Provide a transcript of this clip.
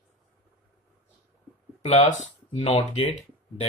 plus NOT gate.